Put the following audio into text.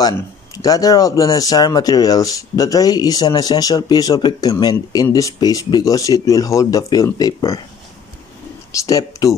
1. Gather all the necessary materials. The tray is an essential piece of equipment in this space because it will hold the film paper. Step 2.